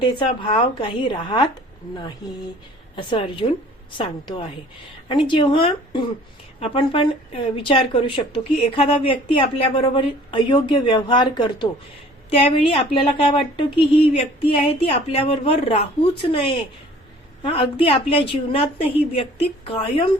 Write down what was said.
चा भाव काही राहत नाही असं अर्जुन सांगतो आहे. आणि जेव्हा आपण पण विचार करू शकतो की एखादा व्यक्ती आपल्याबरोबर अयोग्य व्यवहार करतो, त्यावेळी आपल्याला काय वाटतं की ही व्यक्ती आहे ती आपल्याबरोबर राहूच नये, अगदी आपल्या जीवनातनं ही व्यक्ती कायम.